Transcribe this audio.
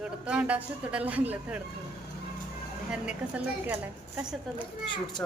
थोडं तोंडा शुतुडं लागलं थोडं थोडं. आणि ह्यांनी कसा लुक केलाय? कशाचा लुक? शूटचा.